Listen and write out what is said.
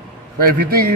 Man, if you think